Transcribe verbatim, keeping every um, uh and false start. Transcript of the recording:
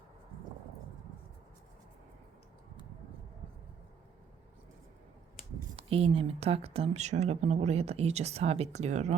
İğnemi taktım. Şöyle bunu buraya da iyice sabitliyorum.